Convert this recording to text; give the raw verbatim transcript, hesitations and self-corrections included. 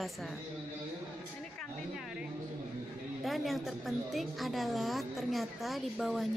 Ini kantinnya, Rik. Dan yang terpenting adalah ternyata di bawahnya.